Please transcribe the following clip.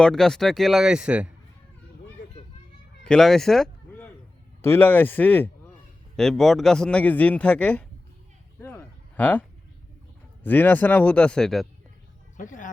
বট গাছটা কে লাগাইছে? কে লাগাইছে? তুই লাগাইছি? এই বট গাছের নাকি জিন থাকে? হ্যাঁ, জিন আছে না ভূত আছে এটা?